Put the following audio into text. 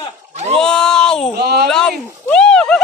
Wow! Ulam!